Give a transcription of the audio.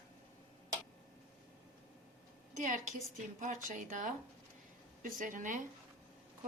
Diğer kestiğim parçayı da üzerine.